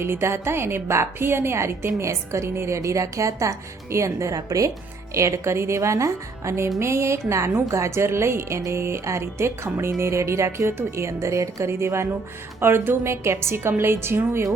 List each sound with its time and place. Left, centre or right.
0.0 s a woman's voice: right
5.1 s a woman's voice: right